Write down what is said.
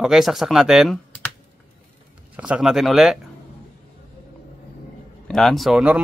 Okay, saksak natin. Saksak natin uli. Yan, so normal.